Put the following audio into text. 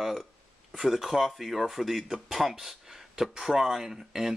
for the coffee or for the pumps to prime and